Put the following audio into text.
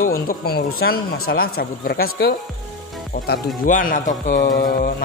Untuk pengurusan masalah cabut berkas ke kota tujuan atau ke.